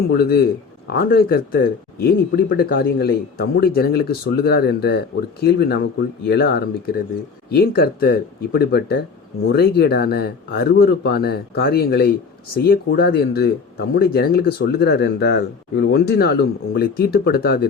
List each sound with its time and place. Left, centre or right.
0.1 s speech: left